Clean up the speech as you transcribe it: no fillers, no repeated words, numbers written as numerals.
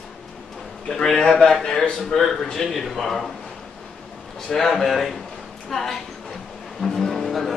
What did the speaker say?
Getting ready to head back to Harrisonburg, Virginia tomorrow. Say hi, Maddie. Hi. Hi, Maddie.